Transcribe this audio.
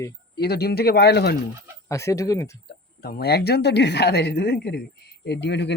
এই তো ডিম থেকে বাড়ালো হনু। আর সে ঢুকে নি তো। তা একজন তো ডিম তাড়াতাড়ি, দুজন করে এই ডিমে ঢুকে।